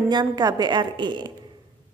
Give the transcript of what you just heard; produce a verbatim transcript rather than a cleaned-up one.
Dengan K B R I.